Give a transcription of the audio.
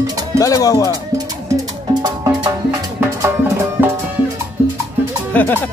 Dale, guagua.